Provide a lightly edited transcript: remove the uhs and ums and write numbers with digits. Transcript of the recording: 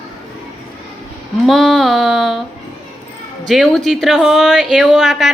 મ. જેવું ચિત્ર હોય એવો આકાર.